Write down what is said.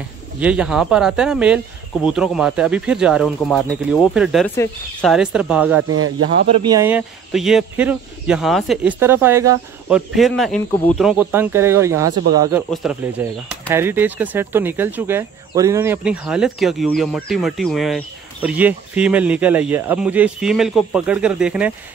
ये यहाँ पर आता है ना मेल, कबूतरों को मारता है। अभी फिर जा रहे हैं उनको मारने के लिए, वो फिर डर से सारे इस तरफ भाग आते हैं। यहाँ पर भी आए हैं तो ये फिर यहाँ से इस तरफ आएगा और फिर ना इन कबूतरों को तंग करेगा और यहाँ से भगाकर उस तरफ ले जाएगा। हेरिटेज का सेट तो निकल चुका है और इन्होंने अपनी हालत क्या की हुई है, मट्टी मट्टी हुए हैं। और ये फीमेल निकल आई है। अब मुझे इस फीमेल को पकड़ कर देखना है।